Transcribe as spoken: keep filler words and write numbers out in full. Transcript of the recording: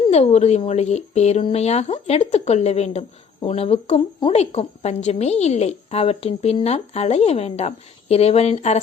இந்த உறுதிமொழியை பேருண்மையாக எடுத்துக்கொள்ள வேண்டும். உணவுக்கும் உடைக்கும் பஞ்சமே இல்லை. அவற்றின் பின்னால் அலைய வேண்டாம். இறைவனின்.